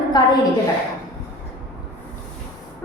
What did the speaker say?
കഥയിലേക്ക് കടക്കാം.